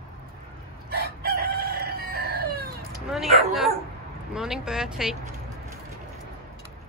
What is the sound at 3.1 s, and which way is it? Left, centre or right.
Speech, centre.